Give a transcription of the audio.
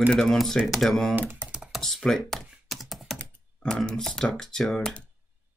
Going to demonstrate demo split unstructured.